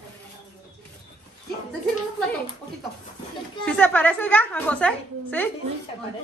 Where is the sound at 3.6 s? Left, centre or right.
Centre.